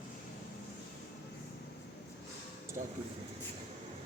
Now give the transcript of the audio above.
Start.